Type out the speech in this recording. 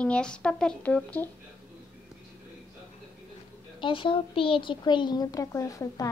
Esse paper duck. Essa roupinha de coelhinho pra quando for para.